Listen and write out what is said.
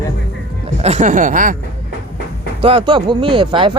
ฮะ ตัวผู้มีสายไฟ